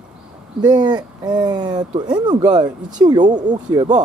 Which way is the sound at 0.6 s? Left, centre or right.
Centre.